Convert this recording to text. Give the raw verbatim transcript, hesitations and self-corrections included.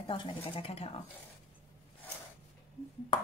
倒出来给大家看看啊。